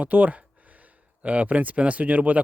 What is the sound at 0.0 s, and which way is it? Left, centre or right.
Speech, right.